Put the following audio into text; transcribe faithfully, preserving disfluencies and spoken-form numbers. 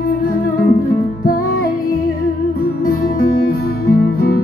By you.